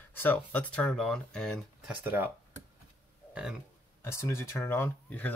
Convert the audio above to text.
So let's turn it on and test it out. And as soon as you turn it on, you hear the